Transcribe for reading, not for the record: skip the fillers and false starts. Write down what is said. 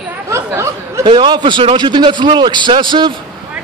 Hey, officer, don't you think that's a little excessive?